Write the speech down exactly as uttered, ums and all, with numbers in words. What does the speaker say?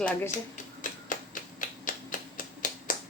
લાગે છે.